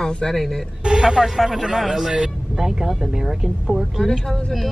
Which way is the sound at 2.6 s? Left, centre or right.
Centre.